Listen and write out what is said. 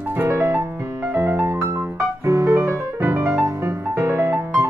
(no speech)